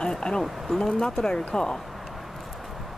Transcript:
I don't, not that I recall.